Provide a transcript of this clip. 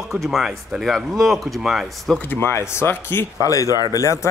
Louco demais, tá ligado? Louco demais, louco demais. Só que, fala aí, Eduardo, ali atrás.